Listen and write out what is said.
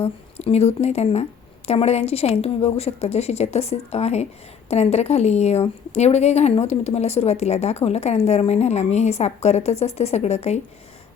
मी धुत नाही त्यांना, त्यामुळे त्यांची शाईन तुम्ही बघू शकता जशीच्या तशीच आहे. त्यानंतर खाली एवढी काही घाण नव्हती, मी तुम्हाला सुरुवातीला दाखवलं, कारण दर महिन्याला मी हे साफ करतच असते सगळं काही.